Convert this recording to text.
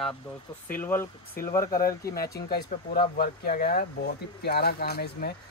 आप दोस्तों silver colour की मैचिंग का इस पे पूरा वर्क किया गया है, बहुत ही प्यारा काम है इसमें।